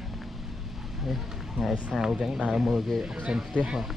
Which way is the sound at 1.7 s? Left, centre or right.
Centre.